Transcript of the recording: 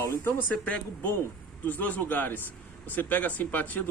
Então você pega o bom dos dois lugares. Você pega a simpatia do